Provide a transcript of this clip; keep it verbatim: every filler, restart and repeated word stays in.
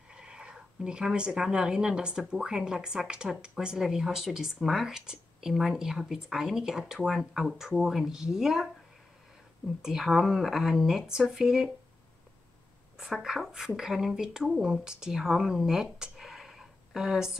Und ich kann mich sogar noch erinnern, dass der Buchhändler gesagt hat: Ursula, wie hast du das gemacht? Ich meine, ich habe jetzt einige Autoren, Autoren hier und die haben äh, nicht so viel verkaufen können wie du und die haben nicht äh,